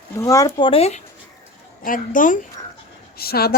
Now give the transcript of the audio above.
ধোয়ার পরে একদম সাদা।